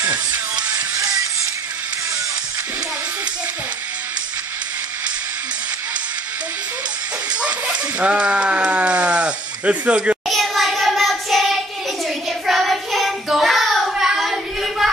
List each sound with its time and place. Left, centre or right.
0.0 s music: centre
0.7 s music: right
7.2 s speech: centre
10.2 s child singing: centre